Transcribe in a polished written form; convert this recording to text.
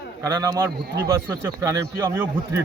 কারণ আমার ভূতনিবাসী হচ্ছে প্রাণের প্রিয়, আমিও ভূতনি।